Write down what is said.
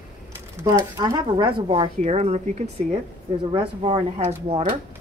But I have a reservoir here. I don't know if you can see it. There's a reservoir and it has water.